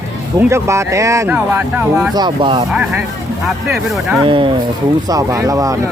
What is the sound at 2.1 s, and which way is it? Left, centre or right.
Speech, centre.